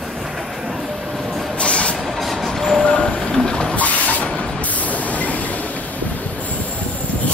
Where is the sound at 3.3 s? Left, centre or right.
Left.